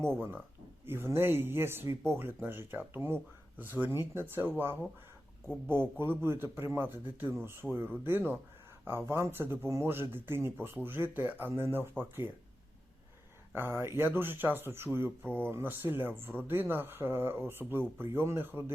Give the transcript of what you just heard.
І в неї є свій погляд на життя. Тому зверніть на це увагу, бо коли будете приймати дитину в свою родину, вам це допоможе дитині послужити, а не навпаки. Я дуже часто чую про насилля в родинах, особливо прийомних родинах.